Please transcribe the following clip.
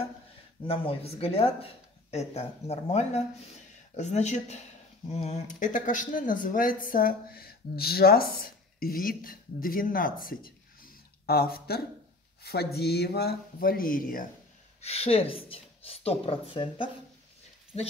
На мой взгляд, это нормально. Значит, это кашне называется «Джаз Вид 12». Автор Фадеева Валерия. Шерсть 100%. Значит,